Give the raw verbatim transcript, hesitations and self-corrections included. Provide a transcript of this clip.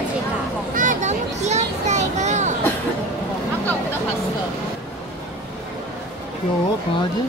아, 너무 귀엽다 이거. 아까 오다 봤어. 귀여워, 강아지?